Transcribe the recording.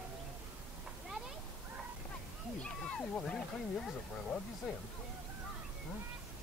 Ready? Gee, I tell you what, they didn't clean the others up very well. Do you see them? Huh?